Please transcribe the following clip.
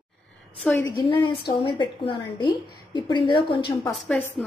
So ఇది గిన్నె నేను స్టవ్ మీద పెట్టుకున్నానండి. ఇప్పుడు ఇందులో కొంచెం పసుపు వేస్తున్నాను.